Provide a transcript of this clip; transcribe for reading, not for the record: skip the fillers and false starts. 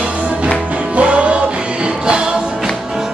I powitać.